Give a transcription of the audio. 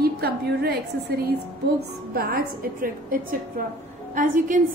Computer accessories, books, bags, etc. As you can